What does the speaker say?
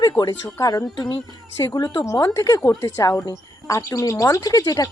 করেছো, কারণ তুমি সেগুলো তো মন থেকে করতে চাওনি। আর তুমি মন থেকে যেটা